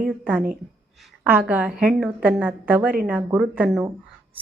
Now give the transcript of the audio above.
ಆಗ ಹೆಣ್ಣು ತನ್ನ ತವರಿನ ಗುರುತನ್ನು.